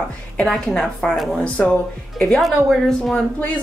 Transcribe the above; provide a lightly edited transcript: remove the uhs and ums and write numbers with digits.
And I cannot find one. So if y'all know where there's one, please.